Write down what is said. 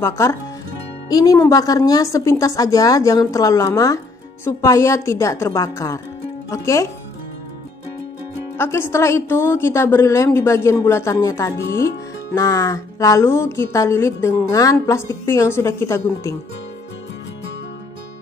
Bakar. Ini membakarnya sepintas aja, jangan terlalu lama supaya tidak terbakar. Oke. Oke, setelah itu kita beri lem di bagian bulatannya tadi. Nah, lalu kita lilit dengan plastik pink yang sudah kita gunting.